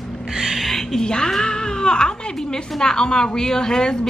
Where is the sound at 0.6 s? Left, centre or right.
Centre.